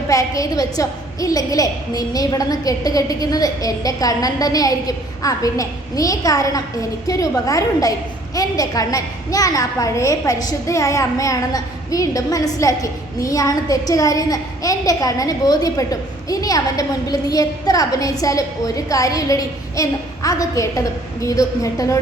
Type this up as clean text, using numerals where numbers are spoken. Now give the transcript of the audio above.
Pack ചെയ്ത് വെച്ചോ, ഇല്ലെങ്കിലേ നിന്നെ ഇവിടെ നിന്ന് കെട്ടുകെട്ടിക്കുന്നത് എന്റെ കണ്ണൻ തന്നെയായിരിക്കും. ആ പിന്നെ നീ കാരണം എനിക്കൊരു ഉപകാരം ഉണ്ടായി. എന്റെ കണ്ണൻ ഞാൻ ആ പഴയ പരിശുദ്ധയായ അമ്മയാണെന്ന് വീണ്ടും മനസ്സിലാക്കി. നീയാണ് തെറ്റുകാരിയെന്ന് എന്റെ കണ്ണന് ബോധ്യപ്പെട്ടു. ഇനി അവന്റെ മുൻപിൽ നീ എത്ര അഭിനയിച്ചാലും ഒരു കാര്യമില്ലടി എന്ന്. അത് കേട്ടതും ഗീതു ഞെട്ടലോട്.